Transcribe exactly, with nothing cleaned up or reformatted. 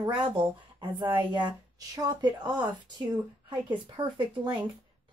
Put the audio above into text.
Unravel as I uh, chop it off to Heike's perfect length.